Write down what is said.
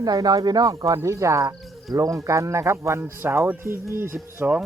หน่อยๆพี่น้องก่อนที่จะลงกันนะครับ วันเสาร์ที่ 22